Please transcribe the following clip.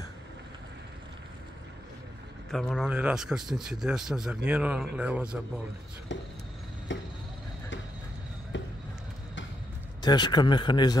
Tamo na onoj raskrsnici desno za Gnjilan, levo za bolnicu. Teška mehanizacija.